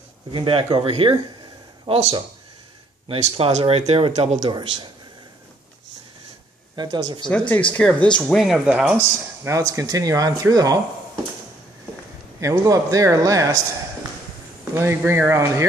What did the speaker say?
Looking back over here, also, nice closet right there with double doors. That does it for So that takes care of this wing of the house. Now let's continue on through the home. And we'll go up there last. Let me bring you around here.